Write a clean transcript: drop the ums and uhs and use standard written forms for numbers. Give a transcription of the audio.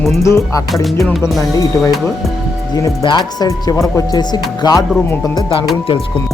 ముందు అక్కడ ఇంజిన్ ఉంటుందండి ఇటువైపు. దీని బ్యాక్ సైడ్ చివరకు వచ్చేసి గార్డ్ రూమ్ ఉంటుంది, దాని గురించి తెలుసుకుందాం.